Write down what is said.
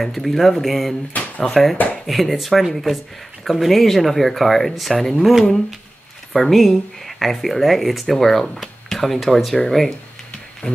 To be loved again, okay? And it's funny because the combination of your cards, Sun and Moon, for me, I feel like it's the world coming towards your way.